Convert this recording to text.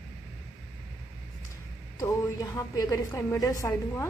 तो यहाँ पे अगर इसका मिडल साइड हुआ।